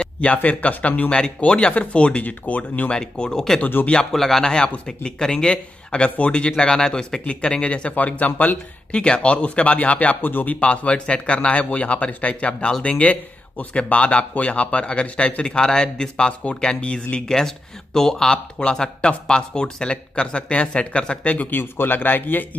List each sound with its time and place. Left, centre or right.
0.2 s speech: left
1.1 s speech: centre
3.0 s speech: centre
4.1 s speech: centre; by 7.9 s left
7.9 s a man's voice: left
8.9 s speech: centre
21.5 s a man's voice: left